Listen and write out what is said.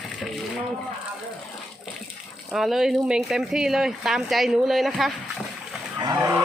เอาเลยหนูเมงเต็มที่เลย ตามใจหนูเลยนะคะ